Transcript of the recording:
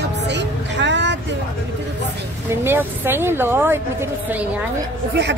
190 لحد 290. من 190 لغاية 290 يعني. وفي حاجات.